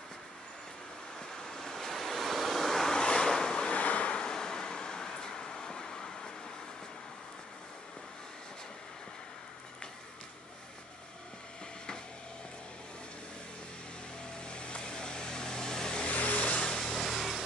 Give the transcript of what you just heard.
(no speech)